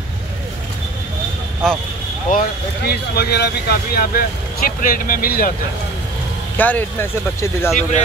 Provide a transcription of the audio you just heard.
आओ। और किड्स वगैरह भी काफ़ी यहाँ पे चीप रेट में मिल जाते हैं। क्या रेट में ऐसे बच्चे दिला दोगे?